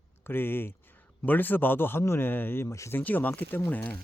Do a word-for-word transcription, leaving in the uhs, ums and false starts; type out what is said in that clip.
그리 멀리서 봐도 한눈에 이 뭐 희생지가 많기 때문에.